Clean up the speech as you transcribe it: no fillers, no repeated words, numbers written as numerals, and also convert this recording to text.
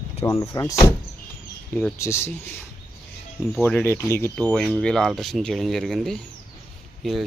చూడండి ఫ్రెండ్స్, ఇది వచ్చేసి ఇంపోర్టెడ్ ఇటలీకి 2 ఎంవీలు ఆల్టరేషన్ చేయడం జరిగింది. ఇది.